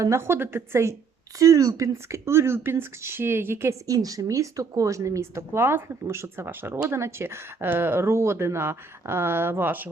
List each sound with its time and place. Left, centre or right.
0.0 s speech: right
1.4 s speech: right
3.8 s speech: right